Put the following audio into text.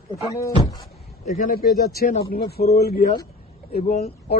এখানে পেয়ে যাচ্ছেন আপনারা four wheel gear এবং।